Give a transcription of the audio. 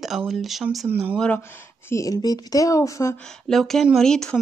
أو الشمس منورة في البيت بتاعه، فلو كان مريض.